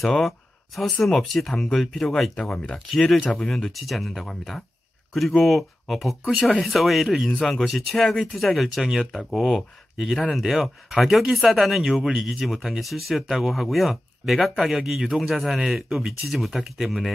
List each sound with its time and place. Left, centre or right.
0.0 s speech: centre
2.5 s speech: centre
3.7 s speech: centre
7.3 s speech: centre
8.8 s speech: centre